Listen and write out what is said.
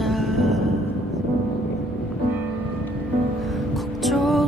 걱정.